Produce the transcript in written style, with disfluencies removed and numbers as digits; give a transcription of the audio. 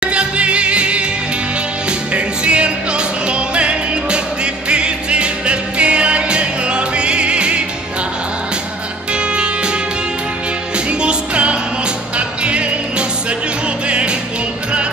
A ti en ciertos momentos difíciles que hay en la vida, buscamos a quien nos ayude a encontrar.